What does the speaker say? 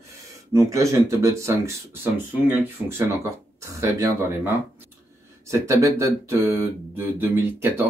Donc là, j'ai une tablette Samsung, hein, qui fonctionne encore très bien dans les mains. Cette tablette date de 2014.